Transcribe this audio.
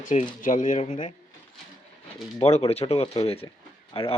জল যেরকম দেয়, বড় করে, ছোট করতে হয়েছে। আর।